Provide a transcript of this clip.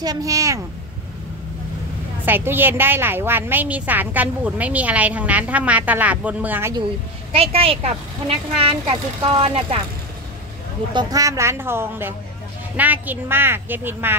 ชื่อมแห้ง ใส่ตู้เย็นได้หลายวันไม่มีสารกันบูดไม่มีอะไรทางนั้น ถ้ามาตลาดบนเมืองอยู่ใกล้ๆกับธนาคารกสิกรนะจ๊ะ อยู่ตรงข้ามร้านทองเลย น่ากินมากยายพินมา